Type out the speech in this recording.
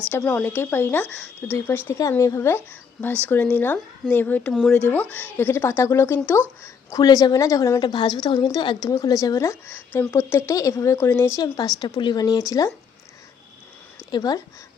আমরা অনেকেই পাই না। তো দুই পাশ থেকে আমি এভাবে ভাঁজ করে নিলাম, নিয়ে এভাবে একটু মুড়ে দেবো। এক্ষেত্রে পাতাগুলো কিন্তু খুলে যাবে না, যখন আমি এটা ভাজবো তখন কিন্তু একদমই খুলে যাবে না। তো আমি প্রত্যেকটাই এভাবে করে নিয়েছি। আমি 5টা পুলি বানিয়েছিলাম। এবার